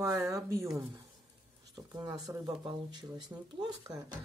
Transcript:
Объем, чтобы у нас рыба получилась не плоская.